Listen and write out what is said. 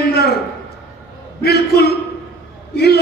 अंदर बिल्कुल इन।